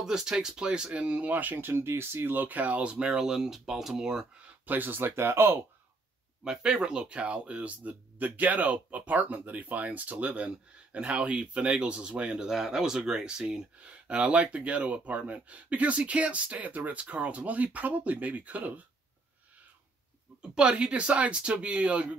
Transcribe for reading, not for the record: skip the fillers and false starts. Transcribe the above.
This takes place in Washington, D.C. locales, Maryland, Baltimore, places like that. Oh, my favorite locale is the ghetto apartment that he finds to live in and how he finagles his way into that. That was a great scene. And I like the ghetto apartment because he can't stay at the Ritz-Carlton. Well, he probably maybe could have. But he decides to be a